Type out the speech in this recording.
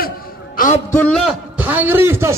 Abdulla Tangriyev.